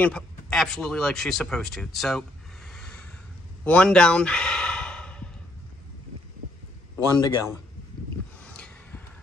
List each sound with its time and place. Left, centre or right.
0.0 s speech: centre
3.6 s sigh: centre
7.2 s a man's voice: left
8.4 s a sound: centre